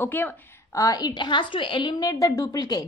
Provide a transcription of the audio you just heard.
Okay, it has to eliminate the duplicate.